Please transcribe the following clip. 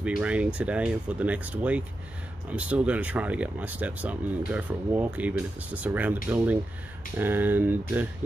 Be raining today and for the next week. I'm still going to try to get my steps up and go for a walk, even if it's just around the building. And